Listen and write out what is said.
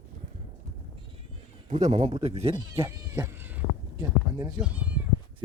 Burada mama, burada güzelim. Gel gel. Gel, anneniz yok mu?